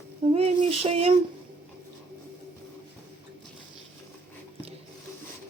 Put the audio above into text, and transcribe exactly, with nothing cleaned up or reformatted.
Вимішаємо.